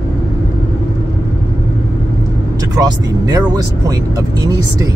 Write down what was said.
To cross the narrowest point of any state.